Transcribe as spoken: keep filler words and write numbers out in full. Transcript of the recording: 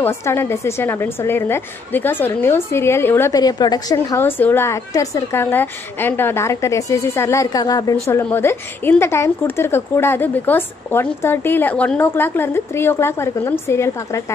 ஒஸ்டான decision அப்படின்னு சொல்லியிருந்தேன். Because ஒரு நியூ சீரியல், இவ்வளோ பெரிய ப்ரொடக்ஷன் ஹவுஸ், இவ்வளோ ஆக்டர்ஸ் இருக்காங்க and director SSC சார்லாம் இருக்காங்க அப்படின்னு சொல்லும்போது இந்த டைம் கொடுத்துருக்க கூடாது. Because one தேர்ட்டியில் one O கிளாக்லேருந்து three O clock வரைக்கும் தான் சீரியல் பார்க்குற டைம்.